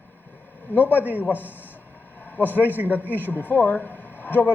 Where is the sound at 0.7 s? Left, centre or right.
Left.